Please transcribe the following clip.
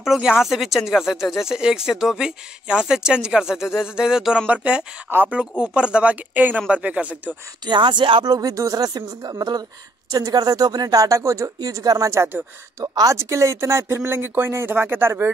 आप लोग यहाँ से भी चेंज कर सकते हो, जैसे 1 से 2 भी यहाँ से चेंज कर सकते हो। जैसे देखते हो 2 नंबर पे है, आप लोग ऊपर दबा के 1 नंबर पे कर सकते हो। तो यहाँ से आप लोग भी दूसरा सिम मतलब चेंज कर सकते हो अपने डाटा को जो यूज करना चाहते हो। तो आज के लिए इतना ही, फिर मिलेंगे कोई नहीं धमाकेदार वीडियो।